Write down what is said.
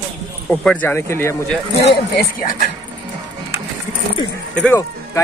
ऊपर जाने के लिए मुझे देखो।